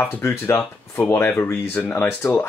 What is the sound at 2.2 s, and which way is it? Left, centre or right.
Speech, left.